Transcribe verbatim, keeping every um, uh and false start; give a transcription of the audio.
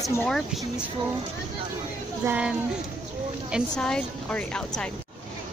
It's more peaceful than inside or outside.